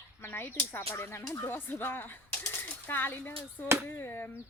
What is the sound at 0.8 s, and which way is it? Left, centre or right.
Speech, left.